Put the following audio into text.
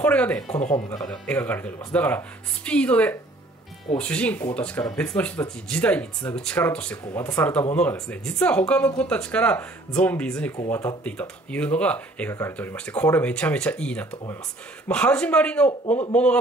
これがね、この本の中では描かれております。だから、スピードで、こう主人公たちから別の人たち時代につなぐ力としてこう渡されたものがですね、実は他の子たちからゾンビーズにこう渡っていたというのが描かれておりまして、これめちゃめちゃいいなと思います。始まりの物語。